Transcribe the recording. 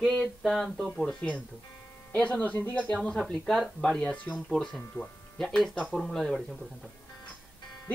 ¿Qué tanto por ciento? Eso nos indica que vamos a aplicar variación porcentual. Ya esta fórmula de variación porcentual.